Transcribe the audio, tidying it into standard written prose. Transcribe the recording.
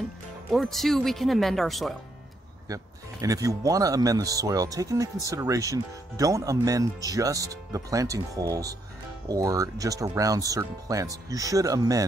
Or two, we can amend our soil. Yep. And if you want to amend the soil, take into consideration, don't amend just the planting holes or just around certain plants. You should amend.